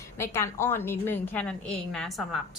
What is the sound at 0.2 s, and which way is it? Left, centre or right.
A woman's voice, centre.